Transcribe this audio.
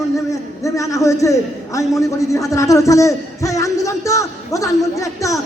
নেমে আনা হয়েছে। আমি মনে করি 2018 সালে সেই আন্দোলনটা প্রধানমন্ত্রী একটা।